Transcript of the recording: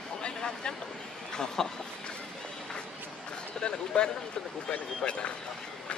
អង្គឯងឡើងចឹងទៅតែគ្រូពេទ្យហ្នឹងទៅគ្រូពេទ្យគ្រូពេទ្យ។